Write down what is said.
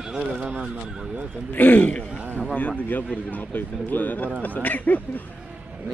கடையில் தானே இருந்தான் போய் செந்தில். ஆமாம். கேப் இருக்கு மாப்பிள்ளை. ஊருக்கு போகிறான்.